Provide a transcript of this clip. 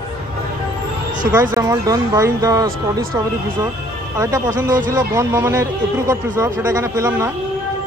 So guys, I'm all done buying the Scottish strawberry preserve. আরেকটা পছন্দ হয়েছিল বন মামানের এপ্রিকট প্রিজার্ভ, সেটা এখানে পেলাম না।